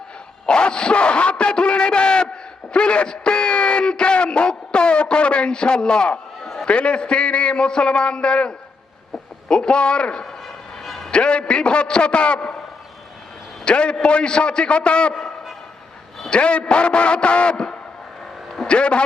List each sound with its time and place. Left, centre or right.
0.4 s a man's voice: left
10.8 s a sound: centre
11.1 s a man's voice: left
13.7 s a man's voice: left
15.1 s a sound: centre
16.3 s a man's voice: left